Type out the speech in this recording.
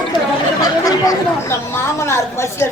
இந்த மாமனார் பசி.